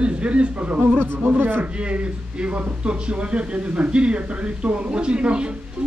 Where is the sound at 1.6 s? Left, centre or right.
Right.